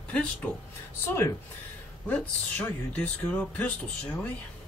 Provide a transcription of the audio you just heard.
Pistol. So, let's show you this good old pistol, shall we?